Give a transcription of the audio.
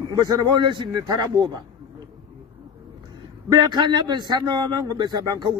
Ŋun be sana ba le sin ne tara bo ba. Be kana be sarna wa ma ŋun be sa banka.